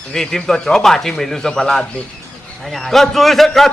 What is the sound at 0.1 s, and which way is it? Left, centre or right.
A man's voice, centre.